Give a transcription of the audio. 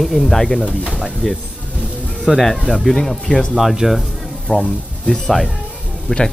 In diagonally like this, so that the building appears larger from this side, which I